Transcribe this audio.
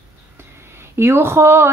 Yuxo.